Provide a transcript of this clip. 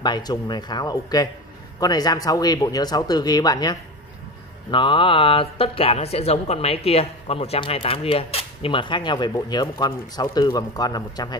Bài trùng này khá là ok. Con này RAM 6GB, bộ nhớ 64GB các bạn nhé. Nó tất cả nó sẽ giống con máy kia, con 128GB, nhưng mà khác nhau về bộ nhớ, một con 64 và một con là 128.